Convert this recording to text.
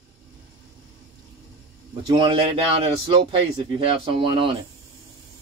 But you want to let it down at a slow pace if you have someone on it.